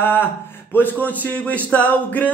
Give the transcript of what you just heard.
Pois contigo está o grande.